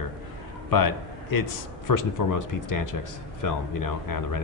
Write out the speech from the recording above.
But it's first and foremost Pete Stanchek's film, you know, and the